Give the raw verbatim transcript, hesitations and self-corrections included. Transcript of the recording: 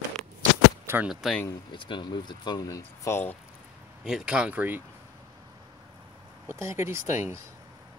Turn the thing, it's gonna move the phone and fall and hit the concrete. What the heck are these things?